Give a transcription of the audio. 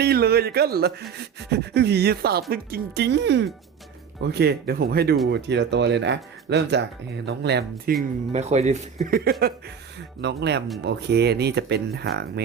นี่เลยอย่างนั้นเหรอ ผีสาบจริงๆ โอเค เดี๋ยวผมให้ดูทีละตัวเลยนะ เริ่มจากน้องแรมที่ไม่ค่อยได้ซื้อ น้องแรมโอเค นี่จะเป็นหางแม